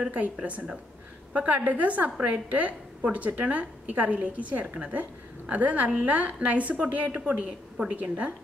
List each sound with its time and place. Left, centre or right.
0.4 s a woman's voice: right
1.3 s a woman's voice: right